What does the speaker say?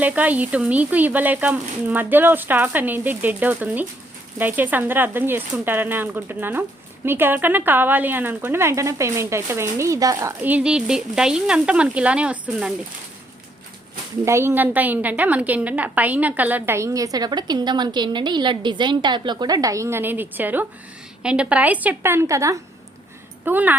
లేక ఇటు మీకు ఇవ్వలేక మధ్యలో స్టాక్ అనేది డెడ్ అవుతుంది. దయచేసి అందరూ అర్థం చేసుకుంటారని అనుకుంటున్నాను. మీకు ఎవరికైనా కావాలి అని అనుకోండి, వెంటనే పేమెంట్ అయితే వేయండి. ఇది డైయింగ్ అంతా మనకి ఇలానే వస్తుందండి. డైయింగ్ అంతా ఏంటంటే మనకి ఏంటంటే పైన కలర్ డైయింగ్ చేసేటప్పుడు కింద మనకి ఏంటంటే ఇలా డిజైన్ టైప్లో కూడా డైయింగ్ అనేది ఇచ్చారు. అండ్ ప్రైస్ చెప్పాను కదా, 2.